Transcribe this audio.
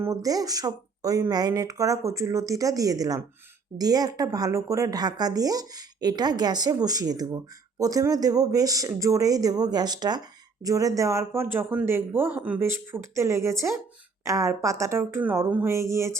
মধ্যে সব ওই ম্যারিনেট করা কচুরলতিটা দিয়ে দিলাম। দিয়ে একটা ভালো করে ঢাকা দিয়ে এটা গ্যাসে বসিয়ে দেবো। প্রথমে দেবো বেশ জোরেই দেবো গ্যাসটা। জোরে দেওয়ার পর যখন দেখব বেশ ফুটতে লেগেছে আর পাতাটাও একটু নরম হয়ে গিয়েছে।